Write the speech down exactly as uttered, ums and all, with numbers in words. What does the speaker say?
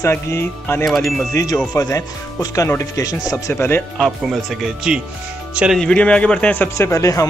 तरह की आने वाली मज़ीद जो ऑफर्स हैं उसका नोटिफिकेशन सबसे पहले आपको मिल सके। जी चलें जी, वीडियो में आगे बढ़ते हैं। सबसे पहले हम।